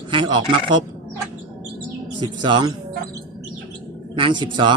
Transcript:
ให้ออกมาครบ 12 นาง 12